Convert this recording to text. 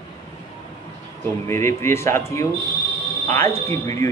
तो मेरे प्रिय साथियों, आज की वीडियो।